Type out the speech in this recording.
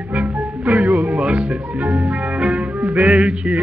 Duyulmaz sesi. Belki.